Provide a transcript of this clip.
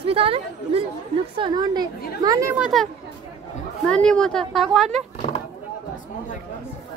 ሆስፒታል ምን ንቅሶ ነው እንዴ? ማን የሞተ? ማን የሞተ ታውቀዋለህ?